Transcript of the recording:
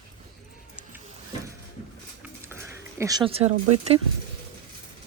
І що це робити?